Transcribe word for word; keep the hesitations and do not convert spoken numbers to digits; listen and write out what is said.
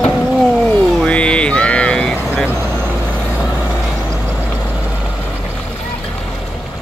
Wih, ekstrim.